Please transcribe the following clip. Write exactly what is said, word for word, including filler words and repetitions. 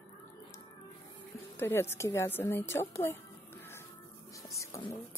Турецкий вязаный теплый. Сейчас, секунду.